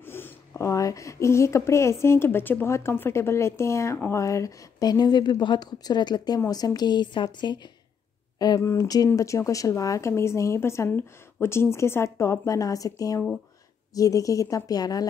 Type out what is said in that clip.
और ये कपड़े ऐसे हैं कि बच्चे बहुत कंफर्टेबल रहते हैं और पहने हुए भी बहुत खूबसूरत लगते हैं मौसम के हिसाब से। जिन बच्चियों को शलवार कमीज़ नहीं पसंद वो जीन्स के साथ टॉप बना सकते हैं। वो ये देखिए कितना प्यारा।